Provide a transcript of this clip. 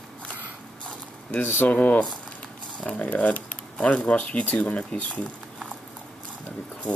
This is so cool. Oh my god. I wonder if you can watch YouTube on my PSP. That'd be cool.